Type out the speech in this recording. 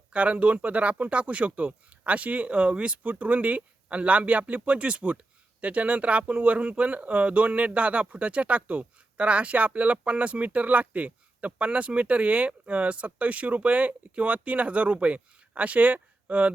कारण दोन पदर आपण टाकू शकतो. अशी 20 फूट रुंदी आणि लांबी आपली 25 फूट. त्याच्यानंतर आपण वरून पण दोन नेट 10-10 फुटाच्या टाकतो. तर असे आपल्याला 50 मीटर लागते. तर 50 मीटर हे 2700 रुपये किंवा 3000 रुपये असे.